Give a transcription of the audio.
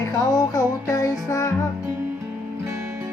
เขาเข้าใจสัก